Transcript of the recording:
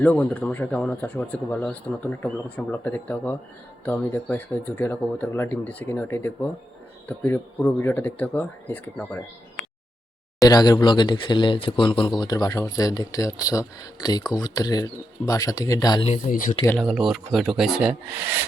Hello বন্ধুরা, তোমার সাথে কেমন আছো? আশা করছি খুব ভালো আছো। তো নতুন একটা ব্লগটা দেখতে থাকো। তো আমি দেখবো আজকে ঝুটিয়ালা কবুতরগুলো ডিম দিচ্ছে কিনা, ওটাই দেখবো। তো পুরো ভিডিওটা দেখতে থাকো, স্কিপ না করে। এর আগের ব্লগে দেখছিলে যে কোন কোন কবুতর বাসা করছে, দেখতে যাচ্ছ। তো এই কবুতরের বাসা থেকে ডাল নিয়ে যাই ঝুটিয়া লাগালো, ওর খোয়ে ঢুকাইছে।